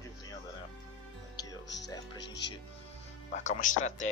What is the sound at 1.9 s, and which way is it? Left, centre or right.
Speech, centre.